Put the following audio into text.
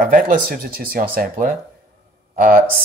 Avec la substitution simple,